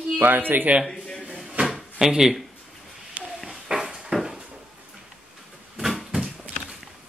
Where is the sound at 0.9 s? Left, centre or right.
Centre.